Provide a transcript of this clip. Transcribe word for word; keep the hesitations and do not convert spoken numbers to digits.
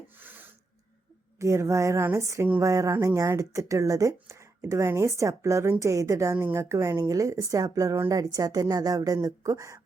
Gear വയറാണ്, string വയറാണ് ഞാൻ എടുത്തിട്ടുള്ളത്. ഇത് വേണമെങ്കിൽ സ്റ്റപ്ലറും ചെയ്തിടാം. നിങ്ങൾക്ക് വേണമെങ്കിൽ സ്റ്റാപ്ലർ കൊണ്ട് അടിച്ചാൽ തന്നെ അത് അവിടെ നിൽക്കും.